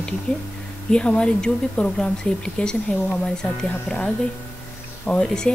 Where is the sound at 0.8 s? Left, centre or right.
Centre.